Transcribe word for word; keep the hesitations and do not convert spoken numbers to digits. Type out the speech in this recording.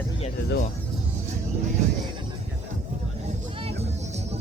થઈ ગયા છે, જુઓ.